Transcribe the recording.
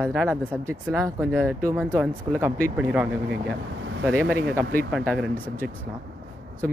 அதனால் அந்த சப்ஜெக்ட்ஸ்லாம் கொஞ்சம் 2 மந்த்ஸ் ஒன்ஸ்க்குள்ளே கம்ப்ளீட் பண்ணிடுவாங்க இவங்க இங்கே. ஸோ அதே மாதிரி இங்கே கம்ப்ளீட் பண்ணிட்டாங்க 2 சப்ஜெக்ட்ஸ்லாம். ஸோ.